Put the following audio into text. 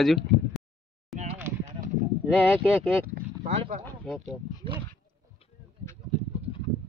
લે, એક એક એક એક એક.